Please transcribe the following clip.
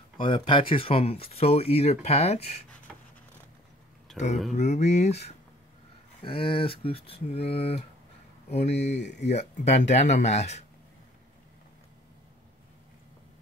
All the patches from Soul Eater patch. The rubies. Exclusive to the only, yeah, bandana mask.